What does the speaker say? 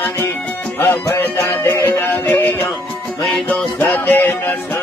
فائدہ دے نبیاں، میں دوست دے نشانی۔